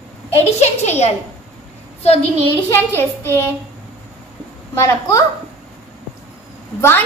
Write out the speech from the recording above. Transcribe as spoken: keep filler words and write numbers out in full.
Edition చేయాలి. So దీన్ని edition చేస్తే మనకు వన్.